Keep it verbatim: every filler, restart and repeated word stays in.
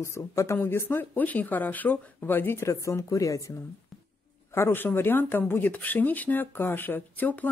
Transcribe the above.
Потому весной очень хорошо вводить в рацион курятину. Хорошим вариантом будет пшеничная каша в теплом.